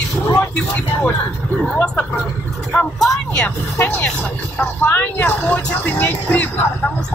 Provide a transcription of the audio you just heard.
Против и против. Просто против. Компания, конечно, компания хочет иметь прибыль, потому что